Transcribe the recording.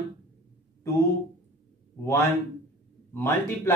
2 1 multiply.